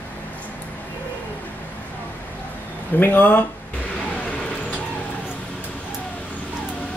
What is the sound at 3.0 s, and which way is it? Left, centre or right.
Speech, left.